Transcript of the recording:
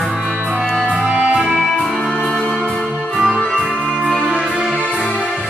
(no speech)